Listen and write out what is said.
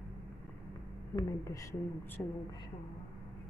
Medyo sunog-sunog siya.